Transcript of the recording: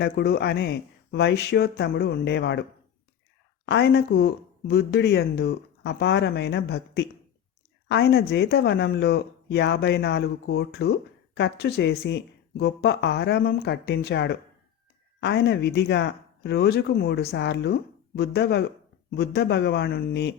అనే వైశ్యోత్తముడు ఉండేవాడు. ఆయనకు బుద్ధుడియందు అపారమైన భక్తి. ఆయన జేతవనంలో 54 కోట్లు ఖర్చు చేసి గొప్ప ఆరామం కట్టించాడు. ఆయన విధిగా రోజుకు 3 సార్లు బుద్ధ భగవానుణ్ణి.